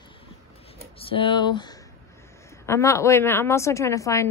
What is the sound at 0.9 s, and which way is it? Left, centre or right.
A woman's voice, centre.